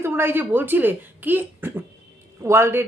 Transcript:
তোমরা এই যে বলছিলে কি ওয়ার্ল্ডের।